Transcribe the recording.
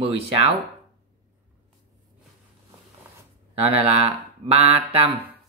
16. Rồi này là 300.